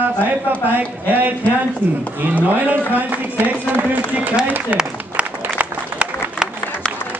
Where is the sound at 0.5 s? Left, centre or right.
Right.